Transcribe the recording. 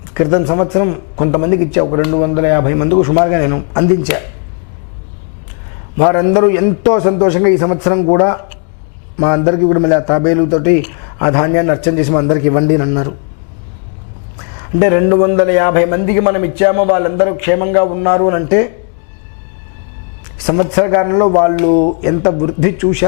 క్రితం సంవత్సరం కొంతమందికి ఇచ్చా, ఒక 250 మందికి సుమారుగా నేను అందించా. వారందరూ ఎంతో సంతోషంగా ఈ సంవత్సరం కూడా మా అందరికీ కూడా మళ్ళీ ఆ తాబేలుతోటి ఆ ధాన్యాన్ని అర్చన చేసి మా అందరికీ ఇవ్వండి అని అన్నారు. అంటే 250 మందికి మనం ఇచ్చాము, వాళ్ళందరూ క్షేమంగా ఉన్నారు అని అంటే సంవత్సర కాలంలో వాళ్ళు ఎంత వృద్ధి చూశారు.